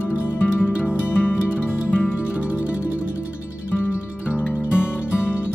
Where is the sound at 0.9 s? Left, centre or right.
Left.